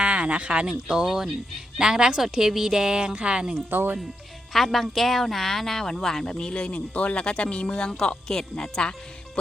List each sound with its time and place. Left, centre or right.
0.0 s a woman's voice: right
3.7 s speech: right
4.5 s speech: centre